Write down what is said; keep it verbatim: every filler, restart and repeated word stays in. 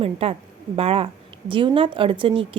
म्हणतात, बाळा, जीवनात अडचणी.